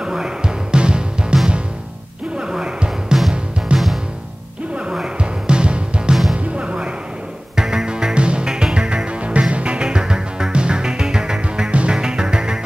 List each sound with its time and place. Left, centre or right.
0.0 s music: centre
2.3 s a sound: centre
3.1 s music: right
3.7 s music: centre
5.5 s music: right
7.5 s music: centre
11.7 s music: right
12.0 s music: centre